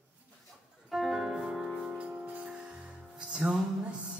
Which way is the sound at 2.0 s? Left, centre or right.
Right.